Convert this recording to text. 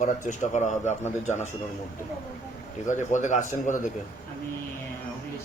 করার চেষ্টা করা হবে আপনাদের জানাশোনার মধ্যে। ঠিক আছে? কোথা থেকে আসছেন, কোথা থেকে? আমি হুগলি।